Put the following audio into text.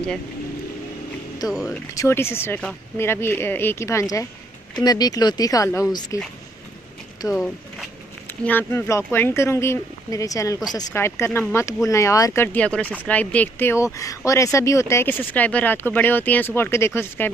है तो छोटी सिस्टर का, मेरा भी एक ही भांजा है, तो मैं भी इकलौती खाला हूँ उसकी। तो यहाँ पे मैं व्लॉग को एंड करूँगी। मेरे चैनल को सब्सक्राइब करना मत भूलना यार, कर दिया करो सब्सक्राइब, देखते हो। और ऐसा भी होता है कि सब्सक्राइबर रात को बड़े होते हैं, सुबह उठ के देखो सब्सक्राइब।